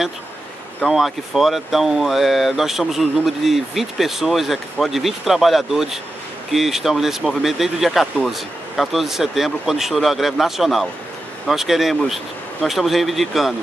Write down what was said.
Então aqui fora, nós somos um número de 20 pessoas aqui fora, de 20 trabalhadores que estamos nesse movimento desde o dia 14 de setembro, quando estourou a greve nacional. Nós estamos reivindicando.